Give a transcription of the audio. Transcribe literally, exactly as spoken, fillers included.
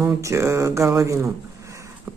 Горловину.